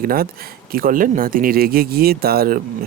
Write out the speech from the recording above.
মেঘনাদ কী করলেন না, তিনি রেগে গিয়ে তার